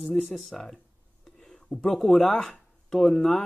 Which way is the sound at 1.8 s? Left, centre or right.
Centre.